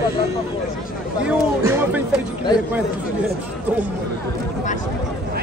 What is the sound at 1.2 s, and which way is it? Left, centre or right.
Speech, centre.